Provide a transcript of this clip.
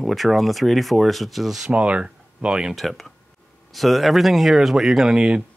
which are on the 384s, which is a smaller volume tip. So everything here is what you're going to need.